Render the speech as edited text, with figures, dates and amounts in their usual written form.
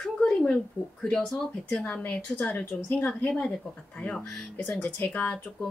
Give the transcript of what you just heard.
큰 그림을 그려서 베트남의 투자를 좀 생각을 해봐야 될 것 같아요. 그래서 이제 제가 조금